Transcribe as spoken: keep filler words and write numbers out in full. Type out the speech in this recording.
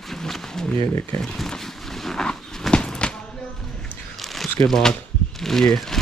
ये देखें। उसके बाद ये।